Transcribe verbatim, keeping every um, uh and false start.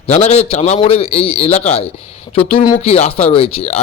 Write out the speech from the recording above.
জানা গেছে, চাঁদামোড়ের এই এলাকায় চতুর্মুখী রাস্তা রয়েছে।